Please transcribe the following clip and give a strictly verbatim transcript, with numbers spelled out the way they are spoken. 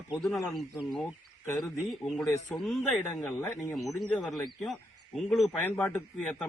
பொதுநலன் நோக்கு கருதி உங்களுடைய சொந்த இடங்கள்ல நீங்க முடிஞ்ச வரைக்கும் உங்களுக்கு பயன்பாட்டுக்கு ஏத்த.